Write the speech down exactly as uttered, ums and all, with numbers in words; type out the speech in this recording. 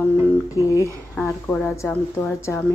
কি আর করা, জাম তো আর জামই।